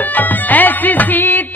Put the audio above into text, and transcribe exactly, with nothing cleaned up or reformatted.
ऐसी सीत।